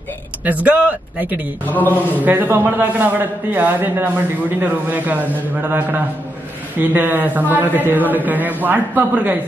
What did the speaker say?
Let's go. Like അടിക്ക്. Guys, അപ്പൊ നമ്മൾ ഇതാക്കണ അവിടെ എത്തി. ആദ്യം തന്നെ നമ്മൾ ഡ്യൂട്ടിന്റെ റൂമിലേക്കാണ് വന്നത്. ഇവിടെ ഇതാക്കണ ഇതിന്റെ സംഭവങ്ങളൊക്കെ ചെയ്തുകൊണ്ടിരിക്കുകയാണ്. Wallpaper guys.